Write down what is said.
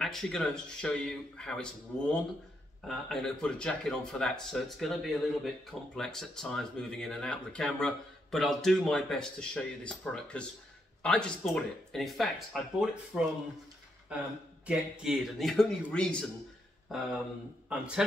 Actually going to show you how it's worn. I'm going to put a jacket on for that, so it's going to be a little bit complex at times moving in and out of the camera, but I'll do my best to show you this product because I just bought it. And in fact, I bought it from GetGeared, and the only reason I'm telling